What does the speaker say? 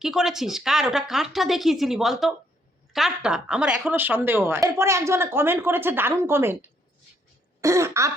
কি করেছিস? কার ওটা, কারটা দেখিয়েছিলি বলতো? কারটা? আমার এখনো সন্দেহ হয়। এরপরে একজন কমেন্ট করেছে, দারুণ কমেন্ট।